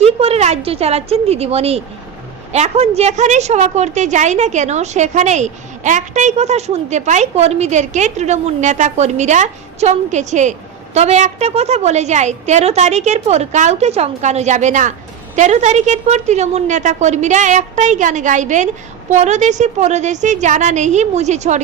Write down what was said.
কি করে রাজ্য চালাচ্ছেন দিদিমণি? এখন যেখানেই সভা করতে যাই না কেন সেখানেই একটাই কথা শুনতে পাই, কর্মীদেরকে তৃণমূল নেতা কর্মীরা চমকেছে। তবে একটা কথা বলে যায়, 13 তারিখের পর কাউকে চমকানো যাবে না। 13 তারিখের পর তৃণমূল নেতা কর্মীরা একটাই গান গাইবেন, পরদেশে পরদেশে জানা নেহি মুঝে ছড়।